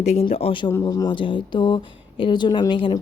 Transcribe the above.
কিন্তু অসম্ভব মজা হয়। তো এর জন্য আমি এখানে।